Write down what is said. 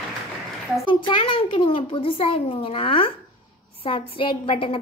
என் சேனலுக்கு நீங்கள் புதுசாக இருந்தீங்கன்னா சப்ஸ்கிரைப் பட்டனை.